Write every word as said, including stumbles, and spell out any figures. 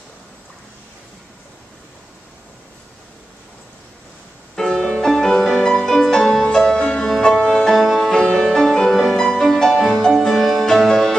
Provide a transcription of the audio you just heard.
(no speech)